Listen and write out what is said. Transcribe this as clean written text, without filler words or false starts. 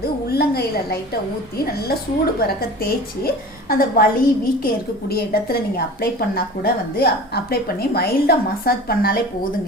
உள்ளங்கையில் லைட்டாக ஊற்றி நல்லா சூடு பறக்க தேய்ச்சி அந்த வலி வீக்கம் இருக்கக்கூடிய இடத்துல நீங்கள் அப்ளை பண்ணால் கூட வந்து அப்ளை பண்ணி மைல்டாக மசாஜ் பண்ணாலே போதுங்க.